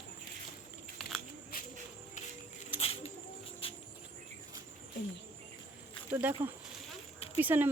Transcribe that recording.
তো দেখো পিছনে।